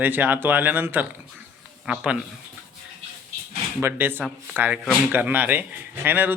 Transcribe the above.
त्याची आतो आल्यानंतर आपण बड्डेचा कार्यक्रम करणार आहे, है ना?